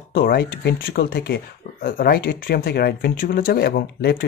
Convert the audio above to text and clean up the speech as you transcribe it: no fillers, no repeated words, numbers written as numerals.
Right ventricle থেকে, right atrium থেকে right ভেন্ট্রিকলে যাবে এবং লেফট।